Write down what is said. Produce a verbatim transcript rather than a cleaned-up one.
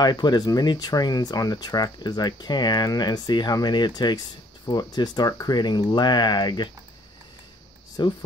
I put as many trains on the track as I can and see how many it takes for to start creating lag. So far.